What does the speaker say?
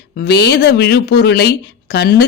வேத விழுப்பொருளை கண்ணு.